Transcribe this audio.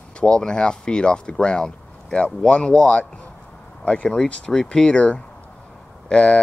12.5 feet off the ground. At 1 watt, I can reach the repeater at